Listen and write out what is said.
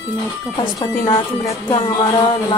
पशुपतिनाथ व्रत का हमारा।